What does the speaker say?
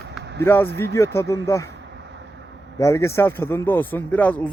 Biraz video tadında, belgesel tadında olsun. Biraz uzun.